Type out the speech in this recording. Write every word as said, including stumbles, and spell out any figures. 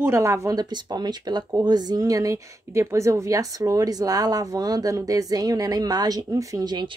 Lavanda, principalmente pela corzinha, né? E depois eu vi as flores lá, a lavanda no desenho, né? Na imagem, enfim, gente.